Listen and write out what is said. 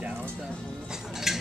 Down at that hole.